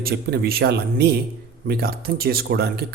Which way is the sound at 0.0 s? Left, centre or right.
Right.